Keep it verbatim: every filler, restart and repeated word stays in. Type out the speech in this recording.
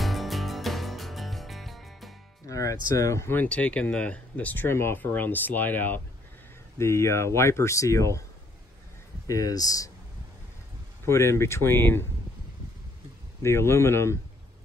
All right, so when taking the this trim off around the slide out, the uh, wiper seal is put in between the aluminum.